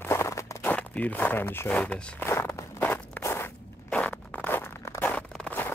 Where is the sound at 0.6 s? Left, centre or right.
Left.